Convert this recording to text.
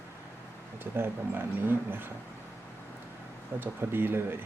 ก็จะได้ประมาณนี้นะครับ ก็จะพอดีเลย